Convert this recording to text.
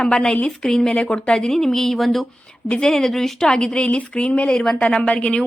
ನಂಬರ್ನ ಇಲ್ಲಿ ಸ್ಕ್ರೀನ್ ಮೇಲೆ ಕೊಡ್ತಾ ಇದ್ದೀನಿ. ನಿಮಗೆ ಈ ಒಂದು ಡಿಸೈನ್ ಏನಾದರೂ ಇಷ್ಟ ಆಗಿದ್ರೆ ಇಲ್ಲಿ ಸ್ಕ್ರೀನ್ ಮೇಲೆ ಇರುವಂಥ ನಂಬರ್ಗೆ ನೀವು.